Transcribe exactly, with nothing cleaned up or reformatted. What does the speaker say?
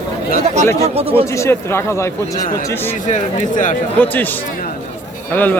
এগুলা কি পঁচিশে রাখা যায়? পঁচিশ পঁচিশ। তিরিশের নিচে আসা। পঁচিশ। হেলাল।